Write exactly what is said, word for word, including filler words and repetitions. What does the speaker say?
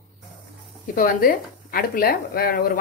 இப்போ வந்து அடுப்பில் ஒரு